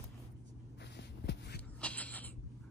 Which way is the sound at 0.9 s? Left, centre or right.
Left.